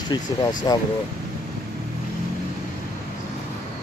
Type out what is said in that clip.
Streets of El Salvador.